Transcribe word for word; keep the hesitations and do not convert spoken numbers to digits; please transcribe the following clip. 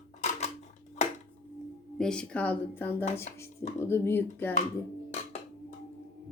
Beşi kaldı. Bir tane daha çıkıştı. O da büyük geldi.